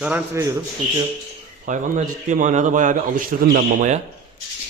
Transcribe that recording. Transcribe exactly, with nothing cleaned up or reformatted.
Garanti veriyorum çünkü hayvanları ciddi manada bayağı bir alıştırdım ben mamaya.